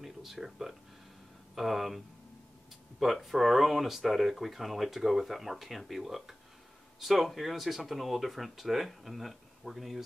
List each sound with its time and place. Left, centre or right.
0.0 s speech: centre
3.0 s speech: centre